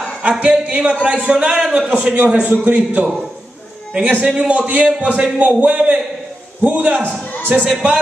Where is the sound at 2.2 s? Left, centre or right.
Right.